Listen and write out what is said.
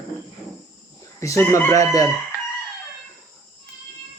Lisod ma brother.